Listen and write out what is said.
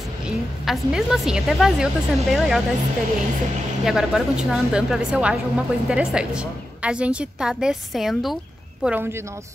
E mesmo assim, até vazio tá sendo bem legal ter essa experiência. E agora bora continuar andando pra ver se eu acho alguma coisa interessante. A gente tá descendo por onde nós